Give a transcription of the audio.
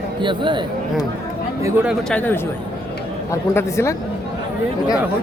ঠিক আছে। হ্যাঁ। এগুলোটা একটু চাহিদা বেশি ভাই। আর কোনটা দিছিলেন? এগুলোটা।